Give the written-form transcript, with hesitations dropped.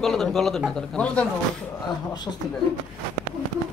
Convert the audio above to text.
গলা ধরেন না, তাহলে গলা ধরেন, অস্বস্তি লাগে।